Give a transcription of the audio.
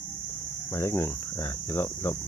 หมายเลข1เดี๋ยวเรา